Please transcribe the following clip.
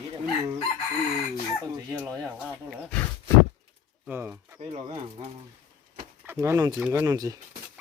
Nqa no ntxiv, nqa no ntxiv.